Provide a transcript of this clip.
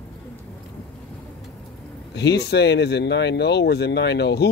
He's saying, is it 9-0 or is it 9-0? Who?